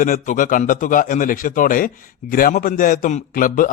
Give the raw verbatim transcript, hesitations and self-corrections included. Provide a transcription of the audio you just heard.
തുക കണ്ടെത്തുക എന്ന ലക്ഷ്യത്തോടെ ഗ്രാമപഞ്ചായത്തും ക്ലബ്ബ്.